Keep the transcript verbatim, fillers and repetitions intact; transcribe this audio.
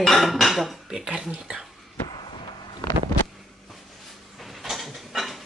Do piekarnika.